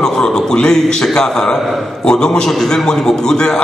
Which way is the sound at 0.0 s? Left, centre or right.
Centre.